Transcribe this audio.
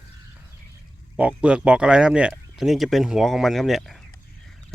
ปอกเปลือกปอกอะไรนะครับเนี่ยตัวนี้จะเป็นหัวของมันครับเนี่ย